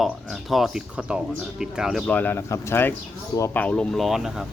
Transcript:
ท่อติดข้อต่อนะติดกาวเรียบร้อยแล้วนะครับ ใช้ตัวเป่าลมร้อนนะครับ